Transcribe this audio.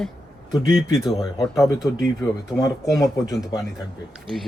তো ডিপই তো হয়, হট টাবে তো ডিপই হবে, তোমার কোমর পর্যন্ত পানি থাকবে। এই যে।